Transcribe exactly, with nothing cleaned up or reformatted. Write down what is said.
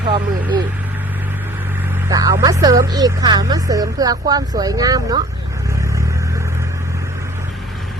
ทอมือนี่ ก็เอามาเสริมอีกค่ะ มาเสริมเพื่อความสวยงามเนาะ